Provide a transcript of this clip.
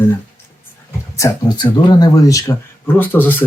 Ця процедура невеличка, просто.